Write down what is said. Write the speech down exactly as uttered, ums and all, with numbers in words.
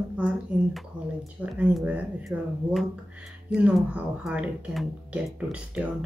Are in college or anywhere, if you are at work, you know how hard it can get to stay on.